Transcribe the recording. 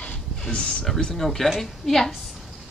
Is everything okay? Yes.